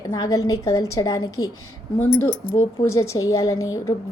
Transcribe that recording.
నాగలిని కదల్చడానికి ముందు భూపూజ చేయాలని.